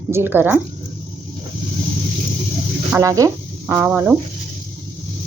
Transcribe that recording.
జీలకర్ర, అలాగే ఆవాలు.